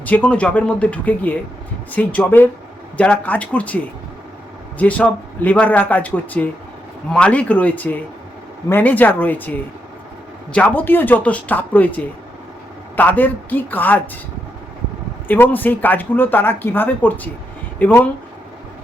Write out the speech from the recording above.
যে কোনো জবের মধ্যে ঢুকে গিয়ে সেই জবের যারা কাজ করছে, যেসব লেবাররা কাজ করছে, মালিক রয়েছে, ম্যানেজার রয়েছে, যাবতীয় যত স্টাফ রয়েছে, তাদের কি কাজ এবং সেই কাজগুলো তারা কিভাবে করছে এবং।